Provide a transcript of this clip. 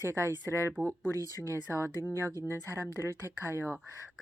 모세가 이스라엘 무리 중에서 능력 있는 사람들을 택하여.